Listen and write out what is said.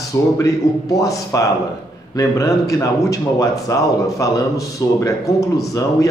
Sobre o pós-fala. Lembrando que na última WhatsApp falamos sobre a conclusão e